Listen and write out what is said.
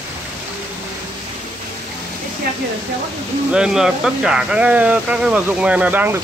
Nên là tất cả các cái vật dụng này là đang được.